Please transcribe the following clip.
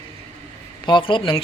พอครบ1